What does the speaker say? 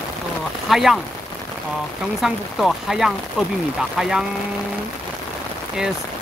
하양, 경상북도 하양읍입니다. 하양에.